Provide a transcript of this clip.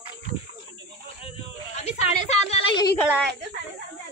अभी 7:30 वाला यही खड़ा है जो 7:30।